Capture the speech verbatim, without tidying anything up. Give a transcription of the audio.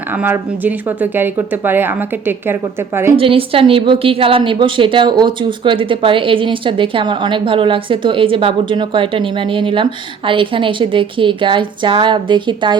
আমার জিনিসপত্র ক্যারি করতে পারে, আমাকে টেক কেয়ার করতে পারে। জিনিসটা নিব, কি কালার নিব সেটা ও চুজ করে দিতে পারে। এই জিনিসটা দেখে আমার অনেক ভালো লাগছে। তো এই যে বাবুর জন্য কয়েকটা নিমা নিয়ে নিলাম। আর এখানে এসে দেখি গাছ, যা দেখি তাই।